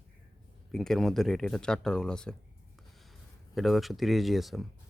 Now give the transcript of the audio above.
পিঙ্কের মধ্যে রেড, এটা 4টা রোল আছে, এটাও 130 জিএসএম।